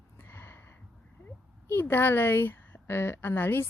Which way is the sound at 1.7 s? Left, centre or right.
Left.